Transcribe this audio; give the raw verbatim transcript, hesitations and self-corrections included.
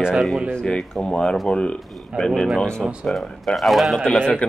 Hay, árboles, sí hay como árbol, árbol venenoso. Venenoso. Pero, pero agua, no te le acerques.